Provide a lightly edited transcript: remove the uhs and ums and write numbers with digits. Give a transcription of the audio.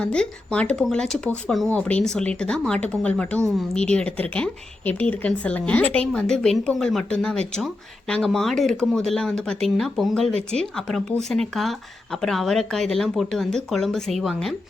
வந்து மாட்டுப் பொங்கலாச்சும் போஸ்ட் பண்ணுவோம் அப்படின்னு சொல்லிட்டு தான் மாட்டுப் பொங்கல் மட்டும் வீடியோ எடுத்திருக்கேன். எப்படி இருக்குன்னு சொல்லுங்கள். இந்த டைம் வந்து வெண்பொங்கல் மட்டும்தான் வச்சோம். நாங்கள் மாடு இருக்கும் போதெல்லாம் வந்து பார்த்திங்கன்னா பொங்கல் வச்சு அப்புறம் பூசணிக்காய் அப்புறம் அவரைக்காய் இதெல்லாம் போட்டு வந்து குழம்பு செய்வாங்க.